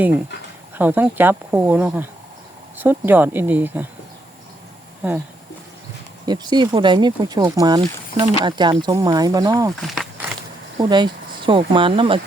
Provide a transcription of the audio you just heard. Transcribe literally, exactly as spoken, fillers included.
ง เขาทั้งจับคู่เนาะค่ะ สุดยอดอีหลีค่ะ ค่ะ FC ผู้ใดมีผู้โชคหมานนำอาจารย์สมหมายบ่น้อค่ะ ผู้ใดโชคหมานนำอา